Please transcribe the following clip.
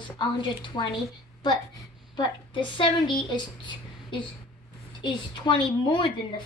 120, but the 70 is 20 more than the